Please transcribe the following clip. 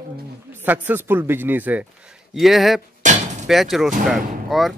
Successful business है। ये है पैच रोस्टर और।